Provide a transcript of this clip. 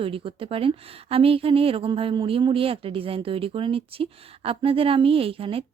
তৈরি করতে পারেন। আমি এখানে এরকমভাবে মুড়িয়ে মুড়িয়ে একটা ডিজাইন তৈরি করে নিচ্ছি। আপনাদের আমি এইখানে